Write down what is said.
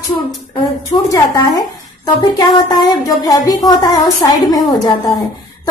छूट जाता है तो फिर क्या होता है, जो फैब्रिक होता है वो साइड में हो जाता है। तो